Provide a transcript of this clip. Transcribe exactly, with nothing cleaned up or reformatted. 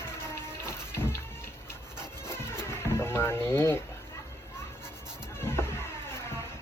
ประมาณนี้